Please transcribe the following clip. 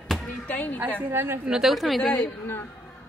Mitad y mitad. Así es la nuestra. ¿No te gusta mitad y mitad? No.